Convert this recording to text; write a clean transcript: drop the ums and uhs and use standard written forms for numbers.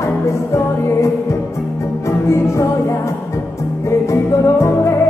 Tante storie di gioia e di dolore.